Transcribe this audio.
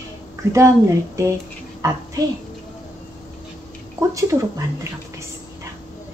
그 다음 날 때 앞에 꽂히도록 만들어 보겠습니다.